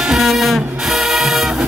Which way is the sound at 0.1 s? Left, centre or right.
Centre.